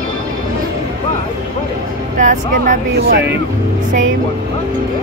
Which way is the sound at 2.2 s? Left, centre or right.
Right.